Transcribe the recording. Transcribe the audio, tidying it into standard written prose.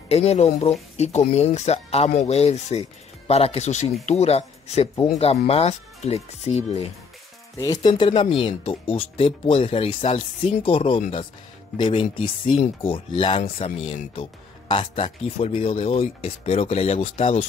en el hombro y comienza a moverse para que su cintura se ponga más flexible. De este entrenamiento usted puede realizar 5 rondas de 25 lanzamientos. Hasta aquí fue el video de hoy, espero que le haya gustado.